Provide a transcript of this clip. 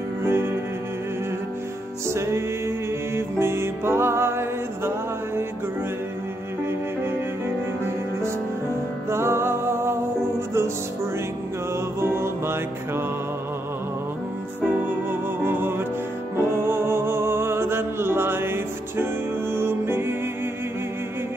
Save me by thy grace. Thou the spring of all my comfort, more than life to me.